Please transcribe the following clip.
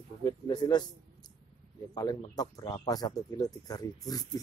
Bibit pilus-pilus ya paling mentok berapa, 1 kilo 3.000.